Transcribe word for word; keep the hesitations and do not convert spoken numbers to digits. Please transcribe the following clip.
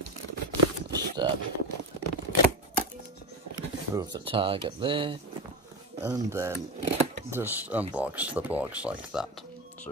Just um, move the target there, and then just unbox the box like that. So.